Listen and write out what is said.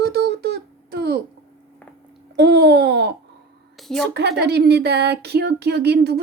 뚜두뚜뚜. 오, 기억 축하드립니다. 기억이 누구?